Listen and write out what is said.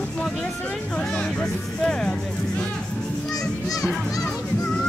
More glycerin or shall we just stir a bit?